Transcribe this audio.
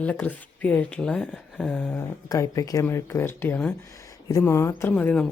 നല്ല ക്രിസ്പി ആയിട്ടുള്ള കയ്പ്പയ്ക്ക മെഴുക്ക് പുരട്ടിയാണ്. ഇത് മാത്രം മതി.